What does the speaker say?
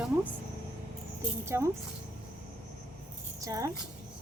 চামচ, 3 চামচ, 4।